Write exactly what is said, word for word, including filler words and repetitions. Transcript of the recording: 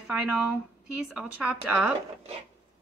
Final piece all chopped up.